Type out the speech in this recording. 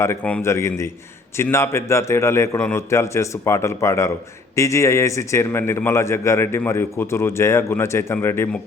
కార్యక్రమం జరిగింది. చిన్న పెద్ద తేడా లేకుండా నృత్యాలు చేస్తూ పాటలు పాడారు. టీజీఐఐసి చైర్మన్ నిర్మలా జగ్గారెడ్డి మరియు కూతురు జయ గుణచైతన్ రెడ్డి.